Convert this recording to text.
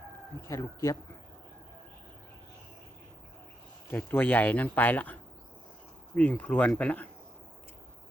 แค่ลูกเจี๊ยบ แต่ตัวใหญ่นั่นไปละ วิ่งพรวนไปละ